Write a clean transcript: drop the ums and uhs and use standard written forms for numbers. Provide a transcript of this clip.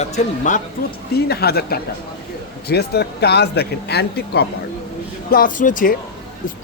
পাচ্ছেন মাত্র 3000 টাকা। ড্রেসটার কাজ দেখেন, anti copper plus রয়েছে।